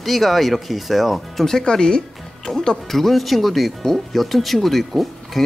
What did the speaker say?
띠가 이렇게 있어요. 좀 색깔이 좀 더 붉은 친구도 있고 옅은 친구도 있고.